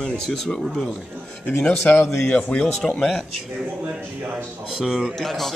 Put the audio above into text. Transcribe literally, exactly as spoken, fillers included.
This is what we're building. If you notice how the uh, wheels don't match. So it costs.